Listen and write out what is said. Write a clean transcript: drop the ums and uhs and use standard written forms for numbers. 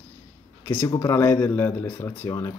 Che si occuperà lei dell'estrazione.